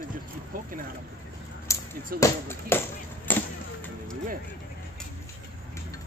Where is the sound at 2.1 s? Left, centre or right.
Centre.